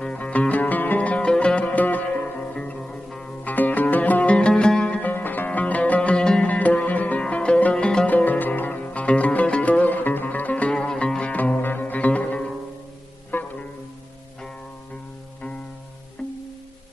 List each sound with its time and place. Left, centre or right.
0.0 s music: centre
2.5 s music: centre
3.4 s music: left; by 5.0 s centre
5.0 s music: left
8.1 s music: left
16.2 s music: centre